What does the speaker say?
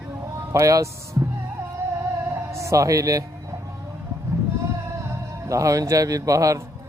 Payas sahili. Daha önce bir bahar.